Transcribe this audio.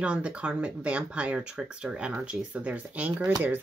On the karmic vampire trickster energy. So there's anger, there's